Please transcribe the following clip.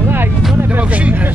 Dai, non è Devo uscire.